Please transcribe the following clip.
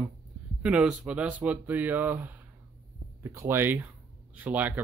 Who knows, but that's what the clay, shellac.